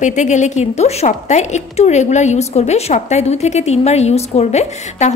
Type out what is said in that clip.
পেতে গেলে কিন্তু সপ্তাহে একটু রেগুলার ইউজ করবে, সপ্তাহে 2 থেকে 3 বার ইউজ করবে। তাহলে।